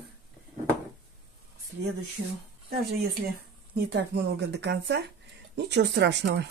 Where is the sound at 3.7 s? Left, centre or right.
Right.